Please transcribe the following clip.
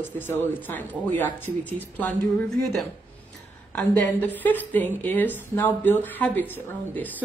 This all the time. All your activities, plan, do, review them. And then the fifth thing is now build habits around this.